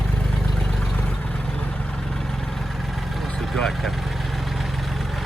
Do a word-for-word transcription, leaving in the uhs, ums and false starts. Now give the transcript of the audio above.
สุดยอดครับ